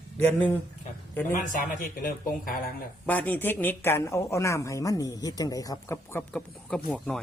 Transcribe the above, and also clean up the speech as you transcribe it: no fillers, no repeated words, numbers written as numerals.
เดือนหนึ่ง ครับ เดือนหนึ่ง ประมาณ3 อาทิตย์ก็เริ่มโป้งขาหลังแล้ว บาดนี้เทคนิคการเอาน้ำให้มันนี่เฮ็ดจังไดครับกับหวกหน่อย